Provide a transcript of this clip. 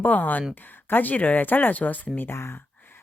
한번 가지를 잘라 주었습니다.